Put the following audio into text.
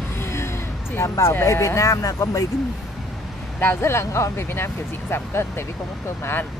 Đảm bảo về Việt Nam là có mấy cái đào rất là ngon, về Việt Nam kiểu gì cũng giảm cân tại vì không có cơm mà ăn.